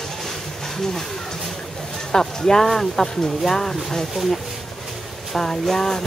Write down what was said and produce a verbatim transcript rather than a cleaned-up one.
นี่ค่ะ ตับย่าง ตับหมูย่าง อะไรพวกเนี้ย ปลาย่าง